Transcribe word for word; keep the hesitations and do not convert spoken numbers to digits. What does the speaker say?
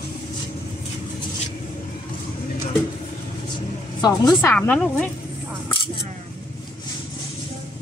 สองหรือสามนะลูกเนี่ย